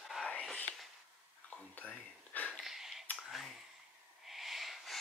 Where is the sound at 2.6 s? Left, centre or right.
Centre.